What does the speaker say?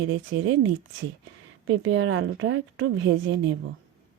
নেড়ে চেড়ে নিচ্ছি। পেঁপে আর আলুটা একটু ভেজে নেব।